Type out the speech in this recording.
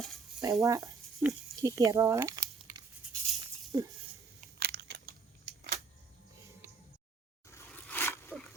แต่ว่า ขี้เกียจรอแล้ว